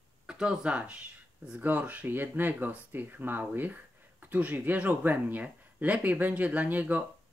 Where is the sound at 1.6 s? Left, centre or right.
Right.